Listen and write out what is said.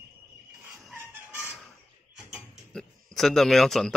真的没有转到。